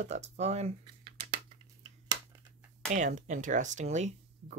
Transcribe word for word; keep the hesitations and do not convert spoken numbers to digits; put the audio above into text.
But that's fine. And, interestingly,